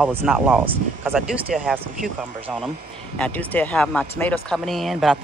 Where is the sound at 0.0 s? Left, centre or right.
Centre.